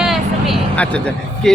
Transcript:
আচ্ছা, আচ্ছা।